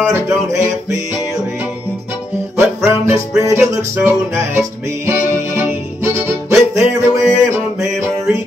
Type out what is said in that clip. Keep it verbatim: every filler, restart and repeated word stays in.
Water don't have feeling, but from this bridge it looks so nice to me. With every wave a memory.